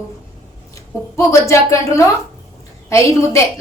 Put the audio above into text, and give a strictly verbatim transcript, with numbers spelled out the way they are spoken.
ಉಪ್ಪು ಗೊಜ್ಜು ಹಾಕೊಂಡ್ರು ಐದು ಮುದ್ದೆ.